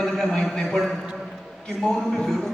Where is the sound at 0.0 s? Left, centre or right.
Centre.